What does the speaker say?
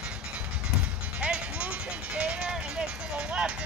Hey, blue container, and then to the left.